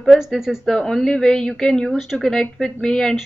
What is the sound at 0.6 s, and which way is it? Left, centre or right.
Speech, centre.